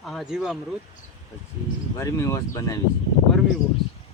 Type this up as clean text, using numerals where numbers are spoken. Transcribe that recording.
હા, જીવામૃત. પછી vermi wash બનાવી છે. Vermi wash.